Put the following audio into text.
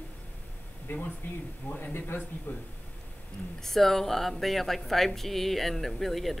They want speed more and they trust people. So they have like 5G and really.